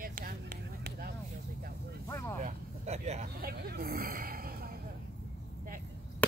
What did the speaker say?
Yeah, John, when I went to the outfield, it got worse. Yeah. Yeah. I couldn't see by that.